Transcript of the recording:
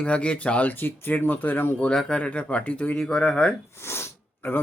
ভাগে চালচিত্রের মতো এরম গোলাকার একটা পাটি তৈরি করা হয় এবং।